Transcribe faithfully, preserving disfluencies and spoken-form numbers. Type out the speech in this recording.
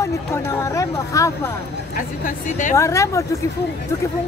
Niko na warembo hapa. As you can see them. Warembo tukifunga tukifunga.